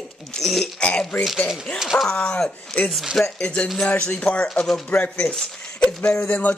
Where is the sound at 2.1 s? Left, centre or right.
Centre.